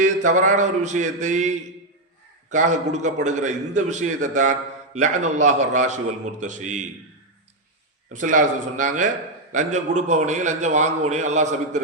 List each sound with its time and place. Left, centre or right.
0.0 s a man's voice: right
8.1 s a man's voice: right